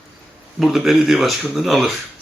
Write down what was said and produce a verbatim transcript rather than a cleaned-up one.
Burada belediye başkanlığını alır.